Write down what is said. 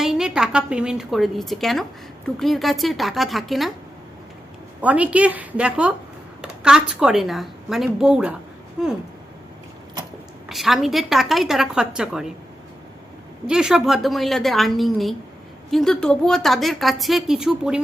অনলাইনে টাকা পেমেন্ট করে দিয়েছে। কেন? টুকলির কাছে টাকা থাকে না। অনেকে দেখো কাজ করে না, মানে বউরা, স্বামীদের টাকাই তারা খরচা করে, যেসব ভদ্রমহিলাদের আর্নিং নেই, কিন্তু তবুও তাদের কাছে কিছু পরিমাণ।